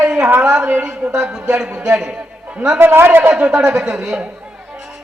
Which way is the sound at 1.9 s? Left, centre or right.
Centre.